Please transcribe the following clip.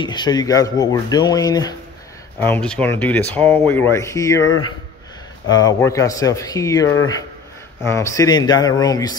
Show you guys what we're doing. I'm just gonna do this hallway right here. Work ourselves here. Sit in dining room. You